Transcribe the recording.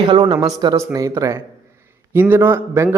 Hello, ನಮಸ್ಕಾರ ಸ್ನೇಹಿತರೆ. ಇಂದಿನ ಬೆಂಗಳೂರು.